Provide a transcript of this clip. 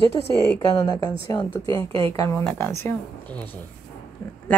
Yo te estoy dedicando una canción, tú tienes que dedicarme una canción. ¿Qué canción? La